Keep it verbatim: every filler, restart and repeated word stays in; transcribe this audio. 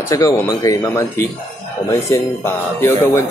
这个我们可以慢慢提。我们先把第二个问题。